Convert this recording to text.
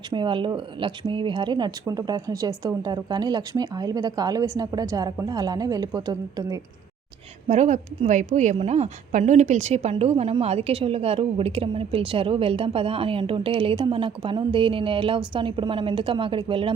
లక్ష్మీ విహారి నడుచుకుంటూ ప్రదక్షిణ చేస్తూ ఉంటారు. కానీ లక్ష్మి ఆయిల్ మీద కాలు వేసినా కూడా జారకుండా అలానే వెళ్ళిపోతుంటుంది. మరోవైపు యమున పండుని పిలిచి, పండు మనం ఆదికేశవులు గారు గుడికి రమ్మని పిలిచారు, వెళ్దాం పదా అని అంటుంటే, లేదమ్మా నాకు పని ఉంది, నేను ఎలా వస్తాను, ఇప్పుడు మనం ఎందుకమ్మా అక్కడికి వెళ్ళడం.